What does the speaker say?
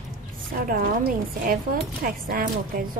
Sau đó mình sẽ vớt thạch ra một cái.